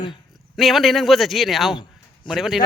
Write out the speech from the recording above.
นี่วันที่ 1 พฤศจิกนี่ เอา มื้อนี้วันที่